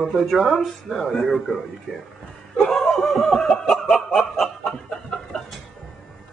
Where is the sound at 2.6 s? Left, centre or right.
Centre.